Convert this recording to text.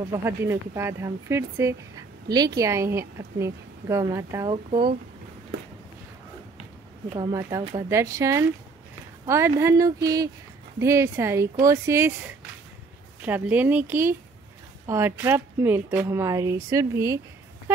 बहुत दिनों के बाद हम फिर से लेके आए हैं अपने गौ माताओं को, गौ माताओं का दर्शन और धनु की ढेर सारी कोशिश ट्रप लेने की। और ट्रप में तो हमारी सुरभि।